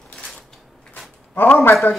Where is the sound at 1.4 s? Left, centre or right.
Left.